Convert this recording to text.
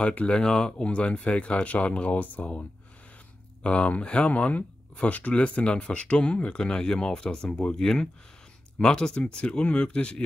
Halt länger, um seinen Fähigkeitsschaden rauszuhauen. Hermann lässt ihn dann verstummen. Wir können ja hier mal auf das Symbol gehen. Macht es dem Ziel unmöglich,